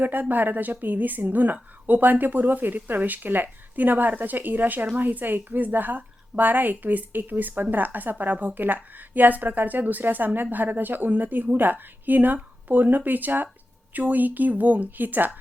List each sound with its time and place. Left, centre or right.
0.0 s a woman's voice: right